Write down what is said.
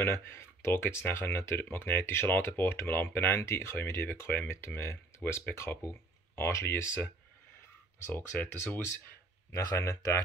Hier gibt es nachher den magnetischen Ladeport am Lampenende, können wir die bequem mit dem USB-Kabel anschließen. So sieht das aus. Nachher der